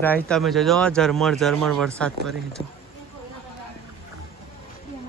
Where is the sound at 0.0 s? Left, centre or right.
Centre.